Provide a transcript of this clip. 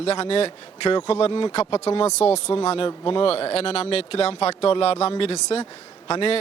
Hani köy okullarının kapatılması olsun, hani bunu en önemli etkileyen faktörlerden birisi. Hani.